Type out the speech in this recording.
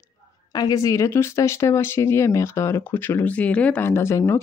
اگه زیره دوست داشته باشید یه مقدار کوچولو زیره به اندازه نوک.